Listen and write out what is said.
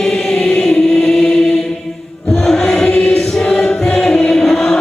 പരിശുദ്ധനാ.